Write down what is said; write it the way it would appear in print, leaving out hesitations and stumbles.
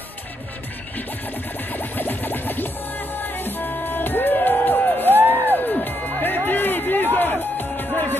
Thank you, Jesus.